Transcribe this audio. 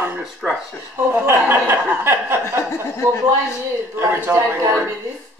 The stress. We'll blame you. We'll blame you. Every time we go me this.